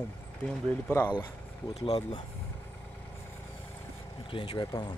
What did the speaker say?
Rompendo ele para lá, o outro lado lá. O cliente vai para